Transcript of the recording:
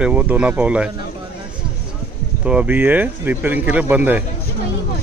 है वो दोना पावला है, तो अभी ये रिपेयरिंग के लिए बंद है।